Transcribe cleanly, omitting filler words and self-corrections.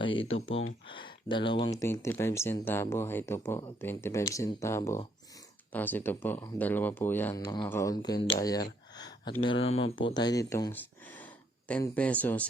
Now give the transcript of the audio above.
Ay ito pong dalawang 25 centavo. Ito po, 25 centavo. Tapos ito po, dalawa po yan, mga ka-old coin buyer. At meron naman po tayo ditong 10 pesos.